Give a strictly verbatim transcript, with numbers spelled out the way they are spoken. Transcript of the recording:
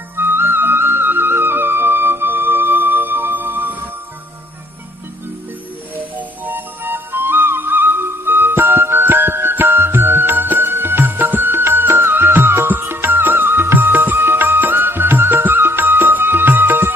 (no speech)